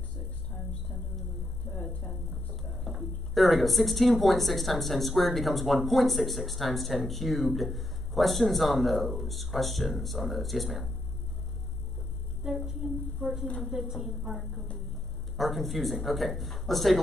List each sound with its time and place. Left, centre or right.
1.7 s speech: left
2.7 s speech: centre
12.4 s a woman's voice: centre